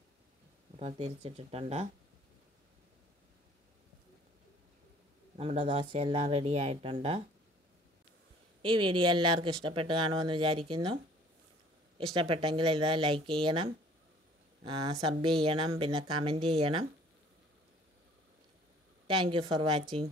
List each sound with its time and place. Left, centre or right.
0.7 s speech: right
5.4 s speech: right
8.6 s speech: centre
12.2 s speech: right
19.0 s speech: right